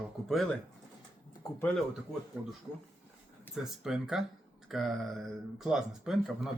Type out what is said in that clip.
Купили? Купили отаку от подушку. Це спинка, така класна спинка, вона.